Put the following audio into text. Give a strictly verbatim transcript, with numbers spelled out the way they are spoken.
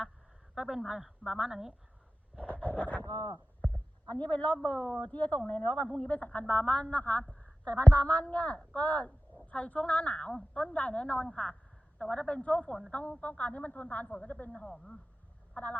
ก็เป็นพันธุ์บราห์มันอันนี้ นะคะก็ อันนี้เป็นรอบเบอร์ที่จะส่งในรอบวันพรุ่งนี้เป็นสายพันธุ์บราห์มันนะคะ สายพันธุ์บราห์มันเนี่ยก็ใช้ช่วงหน้าหนาวต้นใหญ่แน่นอนค่ะ แต่ว่าถ้าเป็นช่วงฝนต้องต้องการที่มันทนทานฝนก็จะเป็นหอม พันธุ์อะไร